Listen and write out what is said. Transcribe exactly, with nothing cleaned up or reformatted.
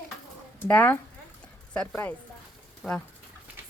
ഡാ, സർപ്രൈസ്. വാ.